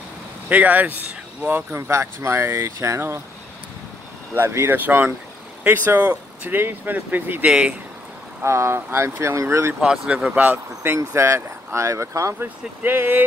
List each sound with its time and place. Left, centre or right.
0.5 s speech: right
1.8 s speech: right
4.4 s speech: right
4.7 s speech: right
8.5 s speech: right
9.8 s speech: centre; by 12.4 s right
12.4 s speech: right